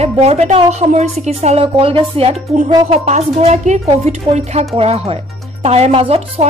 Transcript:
বৰপেটা অসামৰিক চিকিৎসালয় কলগাছিয়াত 1505 গৰাকীৰ কভিড পৰীক্ষা কৰা হয়। তাৰে মাজত 6।